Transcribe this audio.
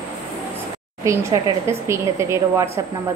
Screenshot எடுத்து ஸ்க்ரீனில் தெரியிற வாட்ஸ்அப் நம்பர்.